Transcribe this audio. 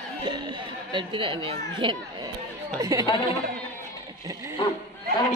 Tidak ni, biar.